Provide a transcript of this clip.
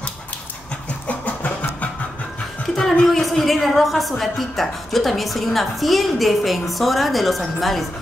¿Qué tal, amigos? Yo soy Irene Rojas, su gatita. Yo también soy una fiel defensora de los animales.